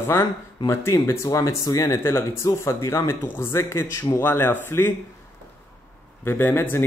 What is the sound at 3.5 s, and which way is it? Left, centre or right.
Speech, left.